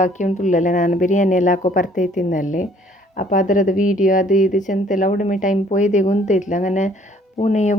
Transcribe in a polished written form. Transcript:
ಹಾಕಿ ಉಂಟುಲ್ಲಲ್ಲ ನಾನು ಬಿರಿಯಾನಿ ಎಲ್ಲ ಹಾಕೋ ಬರ್ತೈತಿನಲ್ಲಿ. ಅಪ್ಪ ಅದರದ್ದು ವೀಡಿಯೋ ಅದು ಇದು ಚೆಂತೆಲ್ಲ ಉಡುಮೆ ಟೈಮ್ ಪೋಯ್ದೆ ಗುಂತೈತ್ಲ. ಅಂಗನೆ ಪೂನೆಯ.